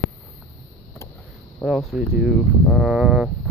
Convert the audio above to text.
What else we do?